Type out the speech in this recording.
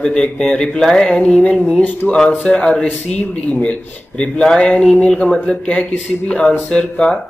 पे देखते हैं, reply an email means to answer a received email। Reply an email का मतलब क्या है? किसी भी आंसर का।